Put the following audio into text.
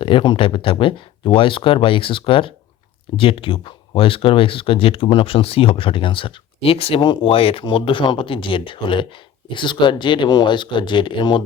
এরকম টাইপের থাকবে যে y square by x square z cube, y square by x square z cube মানে অপশান সি হবে সঠিক অ্যান্সার। এক্স এবং ওয়াইয়ের মধ্য সমানুপাতি জেড হলে x square Z এবং Y square Z এর মধ্যে।